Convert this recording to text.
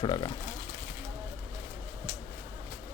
টাকা।